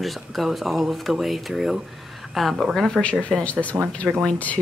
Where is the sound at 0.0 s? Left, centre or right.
Centre.